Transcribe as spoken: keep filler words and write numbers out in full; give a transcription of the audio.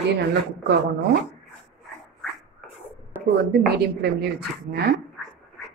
நல்லா குக் ஆகணும். அடுப்பு வந்து மீடியம் ஃப்ளேம்லேயே வச்சுக்கோங்க.